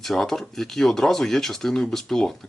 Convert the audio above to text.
Ініціатор, який одразу є частиною безпілотника.